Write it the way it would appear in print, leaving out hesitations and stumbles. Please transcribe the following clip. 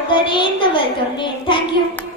The rain, the welcome rain. Thank you.